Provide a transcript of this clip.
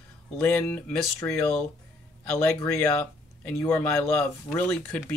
Lynn, Mistral, Allegria, and You Are My Love really could be